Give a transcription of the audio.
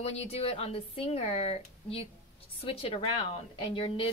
When you do it on the Singer, you switch it around and your nib.